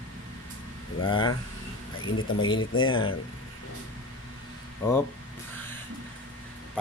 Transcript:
Diba? Mainit na mainit na yan. Hop.